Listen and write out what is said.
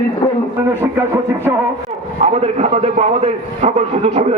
School শিক্ষা সচিব সহ আমাদের খাতা দেখবো, আমাদের সকল সুযোগ সুবিধা।